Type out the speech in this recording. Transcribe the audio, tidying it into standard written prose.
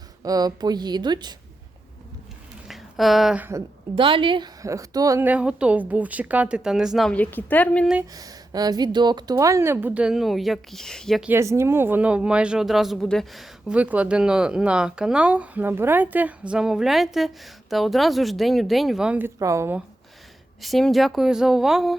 поїдуть. Далі, хто не готов був чекати та не знав, які терміни, відео актуальне буде, ну, як я зніму, воно майже одразу буде викладено на канал. Набирайте, замовляйте та одразу ж день у день вам відправимо. Всім дякую за увагу.